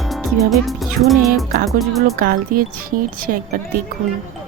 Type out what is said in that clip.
কিভাবে পিছনে কাগজগুলো গাল দিয়ে ছিঁড়ছে একবার দেখুন।